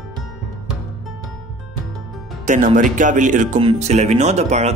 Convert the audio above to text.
தென் அமெரிக்காவில் இருக்கும் சில வினோத பழக்க